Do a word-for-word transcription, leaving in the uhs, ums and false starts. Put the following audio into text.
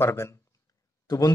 পারবেন। তো বন্ধু।